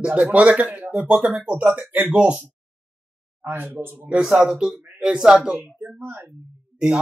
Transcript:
Después que me encontraste el gozo. Ah, el gozo. Exacto, exacto. ¿Y quién más?